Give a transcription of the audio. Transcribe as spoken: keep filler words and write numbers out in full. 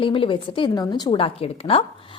ഫ്ലെയിമിൽ വെച്ചിട്ട് ഇതിനൊന്ന് ചൂടാക്കിയെടുക്കണം.